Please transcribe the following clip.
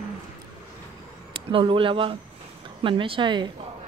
เรารู้แล้วว่า มันไม่ใช่